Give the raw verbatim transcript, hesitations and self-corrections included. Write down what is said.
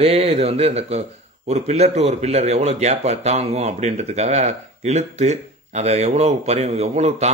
இது வந்து அந்த ஒரு பில்லர் டு ஒரு பில்லர் எவ்வளோ கேப்பை தாங்கும் அப்படின்றதுக்காக இழுத்து அதை எவ்வளோ பரி எவ்வளோ தாங்க.